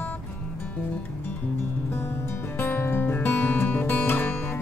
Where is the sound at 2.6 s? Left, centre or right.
Left.